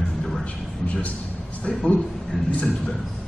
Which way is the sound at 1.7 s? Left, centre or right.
Left.